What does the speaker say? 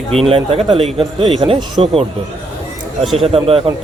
Green line থাকে তাহলে কিন্তু এখানে শো করবে। আর সেই সাথে আমরা এখন